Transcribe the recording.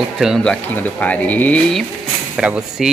Voltando aqui onde eu parei, pra vocês.